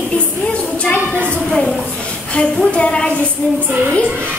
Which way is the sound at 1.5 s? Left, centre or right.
Centre.